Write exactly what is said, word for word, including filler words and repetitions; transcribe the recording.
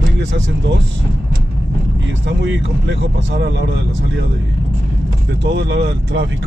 Carriles hacen dos y está muy complejo pasar a la hora de la salida de, de todo, a la hora del tráfico.